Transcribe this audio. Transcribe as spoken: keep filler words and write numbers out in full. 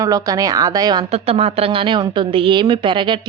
కానీ ఆదాయం అంతంత మాత్రంగానే ఉంటుంది, ఏమి పెరగట్లేదు.